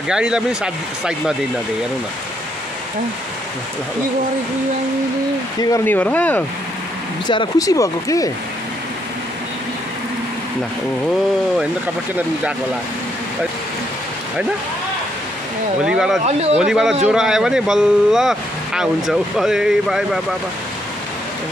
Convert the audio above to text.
गाडीलाई पनि साइड नदिई नदिई हेरौँ न। के गरेको यो हामीले? के गर्ने हो र? बिचरा खुसी भएको के। ल ओहो, होइन त कपडा किन रुचाएको होला होइन? भोलिबाट ज्वरो आयो भने बल्ल थाहा हुन्छ। अरे भाइ बाबा।